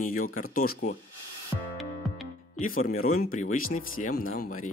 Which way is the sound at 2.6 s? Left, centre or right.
Left.